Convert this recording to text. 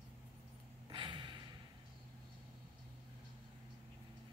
(no speech)